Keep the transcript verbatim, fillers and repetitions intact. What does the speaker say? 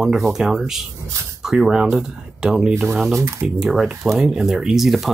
Wonderful counters, pre-rounded, don't need to round them. You can get right to playing, and they're easy to punch.